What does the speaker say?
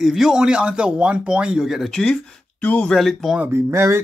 If you only answer 1 point, you'll get achieved. 2 valid points will be merit.